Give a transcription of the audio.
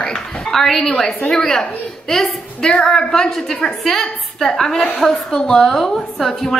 All right, anyway, so here we go. There are a bunch of different scents that I'm gonna post below. So if you want